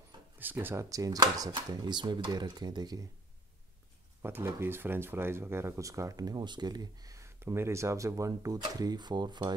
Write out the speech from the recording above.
इसके साथ चेंज कर सकते हैं। इसमें भी दे रखे हैं, देखिए पतले piece French fries वगैरह कुछ काटने हो उसके लिए। तो मेरे हिसाब से 1 2 3 4 5।